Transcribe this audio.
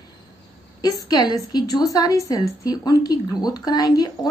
इस कैलस की जो सारी सेल्स थी उनकी ग्रोथ कराएंगे और।